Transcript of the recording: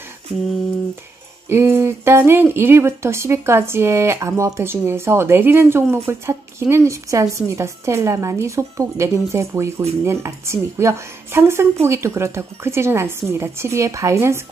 일단은 1위부터 10위까지의 암호화폐 중에서 내리는 종목을 찾기는 쉽지 않습니다. 스텔라만이 소폭 내림세 보이고 있는 아침이고요. 상승폭이 또 그렇다고 크지는 않습니다. 7위에 바이낸스.